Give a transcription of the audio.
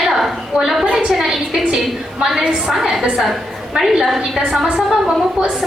Walaupun lencana ini kecil, maknanya sangat besar. Marilah kita sama-sama memupuk.